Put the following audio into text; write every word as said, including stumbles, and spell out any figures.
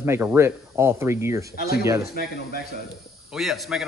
Make a rip all three gears together. I like it when you're smacking on the backside. Oh yeah, smack it.